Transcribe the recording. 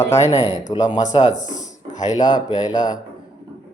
काय नाही, तुला मसाज, खायला प्यायला.